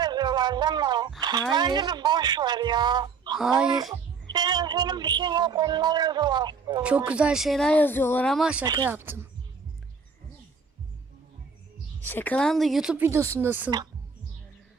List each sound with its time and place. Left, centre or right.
0.0 s a sound: centre
1.2 s a woman's voice: centre
6.8 s speech: centre
8.6 s speech: centre
12.0 s speech: centre